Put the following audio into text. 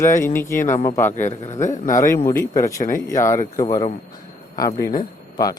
இன்றைக்கி நம்ம பார்க்க இருக்கிறது நரைமுடி பிரச்சனை யாருக்கு வரும் அப்படின்னு பார்க்கலாம்.